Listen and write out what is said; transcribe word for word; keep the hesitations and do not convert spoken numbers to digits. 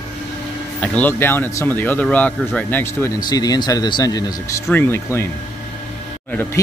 I can look down at some of the other rockers right next to it and see the inside of this engine is extremely clean.